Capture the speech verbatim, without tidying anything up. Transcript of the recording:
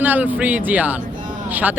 Friesian সাথে।